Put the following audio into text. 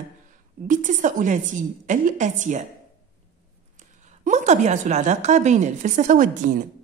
بالتساؤلات الآتية: ما طبيعة العلاقة بين الفلسفة والدين؟